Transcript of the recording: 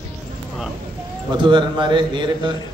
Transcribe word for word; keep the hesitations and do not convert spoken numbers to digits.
വധുവരന്മാരെ നേരിട്ട്.